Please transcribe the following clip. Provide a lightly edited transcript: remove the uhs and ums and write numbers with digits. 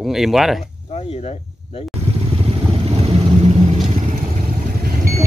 Cũng im quá rồi. Có gì đấy. Để.